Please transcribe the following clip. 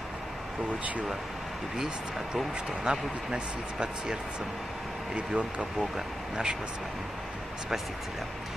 получила весть о том, что она будет носить под сердцем ребенка Бога, нашего с вами Спасителя.